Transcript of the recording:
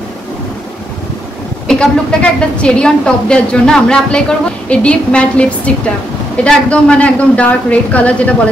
Makeup লুকটাকে একটা cherry on top দেওয়ার জন্য আমরা অ্যাপ্লাই করবো এই ডিপ ম্যাট লিপস্টিকটা। এটা একদম মানে একদম dark red colour যেটা বলা।